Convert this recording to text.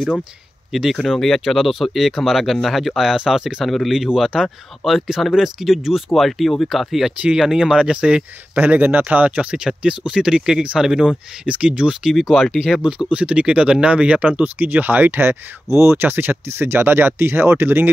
ये देख रहे होंगे या 14201 हमारा गन्ना है जो ISR से किसान वीरों रिलीज हुआ था। और किसान वीरों इसकी जो जूस क्वालिटी है वो भी काफ़ी अच्छी है, यानी हमारा जैसे पहले गन्ना था 8436, उसी तरीके की किसान वीरों इसकी जूस की भी क्वालिटी है, बिल्कुल उसी तरीके का गन्ना भी है, परंतु उसकी जो हाइट है वो 8436 से ज़्यादा जाती है और टिलरिंग।